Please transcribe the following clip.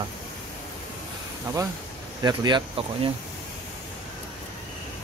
Apa? Lihat-lihat tokonya.